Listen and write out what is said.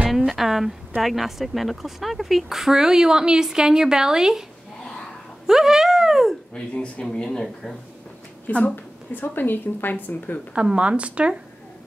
And diagnostic medical sonography. Crew, you want me to scan your belly? Yeah. Woohoo! What do you think's going to be in there, Crew? He's hoping you can find some poop. A monster?